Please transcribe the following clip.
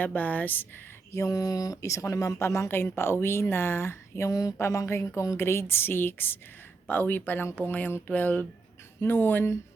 Labas. Yung isa ko naman pamangkin pauwi na. Yung pamangkin kong grade 6, pauwi pa lang po ngayong 12 noon.